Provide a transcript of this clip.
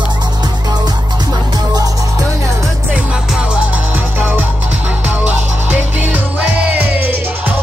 Take me away.